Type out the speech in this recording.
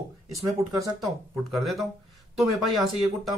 इसमें पुट कर सकता हूं, पुट कर देता हूं। तो मेरे पास यहां से ये कुछ टर्म।